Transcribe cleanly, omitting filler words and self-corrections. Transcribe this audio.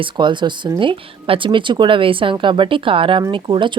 వేసుకోవాల్సి వస్తుంది. పచ్చిమిర్చి కూడా వేసాం కాబట్టి కారాన్ని కూడా.